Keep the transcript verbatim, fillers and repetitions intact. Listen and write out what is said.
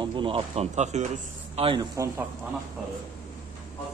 Bunu alttan takıyoruz. Aynı kontak anahtarı.